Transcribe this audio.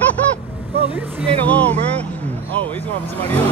Bro, leave C8 alone, bro. Oh, he's going for somebody else.